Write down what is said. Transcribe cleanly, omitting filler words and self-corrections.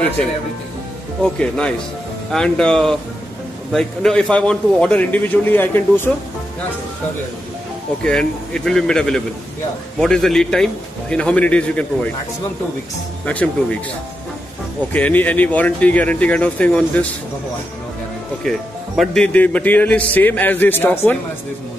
Everything. Everything. Okay, nice. And like, no, if I want to order individually, I can do so? Yeah, sir. Surely I will do. Okay, and it will be made available. Yeah. What is the lead time? In how many days you can provide? Maximum 2 weeks. Maximum 2 weeks. Yeah. Okay, any warranty, guarantee kind of thing on this? No, no guarantee. Okay, but the material is same as the stock one? Same as this.